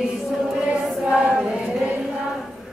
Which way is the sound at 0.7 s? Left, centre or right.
Right.